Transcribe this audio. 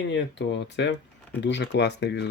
То це дуже класний.